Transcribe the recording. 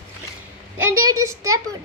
And there's a step.